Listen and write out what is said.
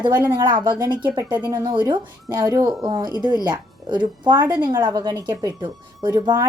അതുപോലെ നിങ്ങൾ അവഗണിക്കപ്പെട്ടതിനൊന്നും ഒരു ഇതുമില്ല. ഒരുപാട് നിങ്ങൾ അവഗണിക്കപ്പെട്ടു, ഒരുപാട്.